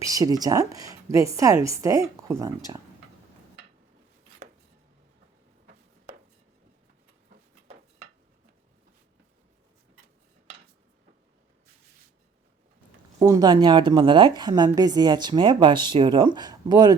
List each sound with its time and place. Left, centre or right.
0.0 s a woman's voice: centre
13.1 s a woman's voice: centre